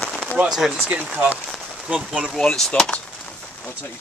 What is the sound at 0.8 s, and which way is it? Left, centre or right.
Speech, right.